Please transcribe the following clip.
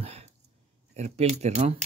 Air filter, no?